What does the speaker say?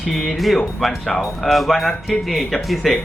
七六วันเสาร์วันอาทิตย์นี่จะพิเศษ。